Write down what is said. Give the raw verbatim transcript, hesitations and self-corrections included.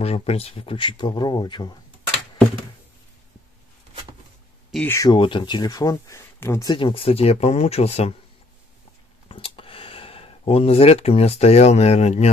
Можно, в принципе, включить, попробовать его. И еще вот он телефон. Вот с этим, кстати, я помучился. Он на зарядке у меня стоял, наверное, дня.